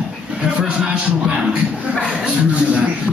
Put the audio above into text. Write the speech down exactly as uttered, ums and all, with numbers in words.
First National Bank. Just remember that.